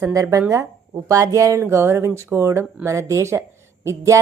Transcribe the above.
సందర్భంగా ఉపాధ్యాయులను గౌరవించుకోవడం మన దేశ విద్యా.